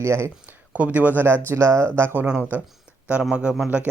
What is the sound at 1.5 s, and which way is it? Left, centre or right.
Speech, right.